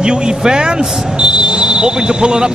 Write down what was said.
UE fans hoping to pull it up.